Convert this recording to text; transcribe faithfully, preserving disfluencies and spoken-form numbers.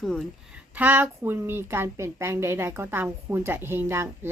คืน ถ้าคุณมีการเปลี่ยนแปลงใด ๆ ก็ตามคุณจะเฮงดัง